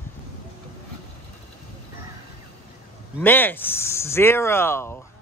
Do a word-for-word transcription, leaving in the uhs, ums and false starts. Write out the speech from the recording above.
Miss, zero.